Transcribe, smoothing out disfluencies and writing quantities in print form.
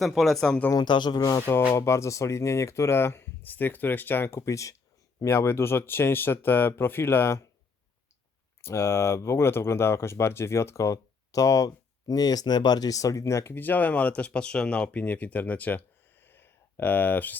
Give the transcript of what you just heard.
Polecam do montażu, wygląda to bardzo solidnie. Niektóre z tych, które chciałem kupić, miały dużo cieńsze te profile. W ogóle to wyglądało jakoś bardziej wiotko. To nie jest najbardziej solidne, jaki widziałem, ale też patrzyłem na opinie w internecie. Wszyscy